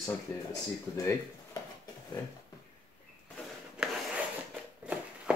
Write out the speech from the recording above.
Recently received today. Okay.